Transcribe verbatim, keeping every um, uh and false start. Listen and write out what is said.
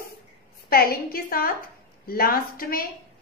Spelling के साथ last में।